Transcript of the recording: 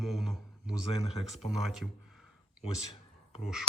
Умовно музейних експонатів. Ось, прошу.